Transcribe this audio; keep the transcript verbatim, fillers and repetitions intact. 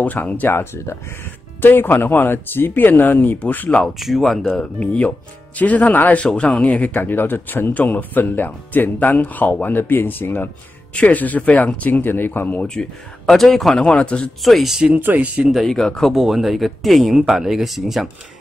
藏价值的。这一款的话呢，即便呢你不是老 G 一的迷友，其实它拿在手上，你也可以感觉到这沉重的分量，简单好玩的变形呢，确实是非常经典的一款模具。而这一款的话呢，则是最新最新的一个柯博文的一个电影版的一个形象。